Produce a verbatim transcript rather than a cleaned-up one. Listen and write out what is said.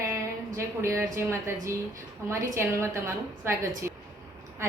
જય ખોડિયાર, જય માતાજી. અમારી ચેનલમાં તમારું સ્વાગત છે.